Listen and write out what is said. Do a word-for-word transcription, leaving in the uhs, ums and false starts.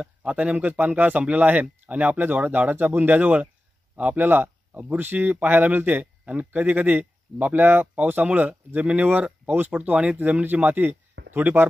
आता नेमकंच पानकाळ संपलेला आहे आणि आपल्या झाडा झाडाच्या बुंद्याजवळ आपल्याला बुरशी पाहायला मिळते आणि कधी कधी आपल्या पावसामुळं जमिनीवर पाऊस पडतो आणि जमिनीची माती थोडीफार.